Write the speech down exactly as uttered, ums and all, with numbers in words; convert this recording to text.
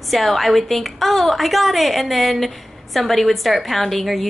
So I would think, oh, I got it, and then somebody would start pounding or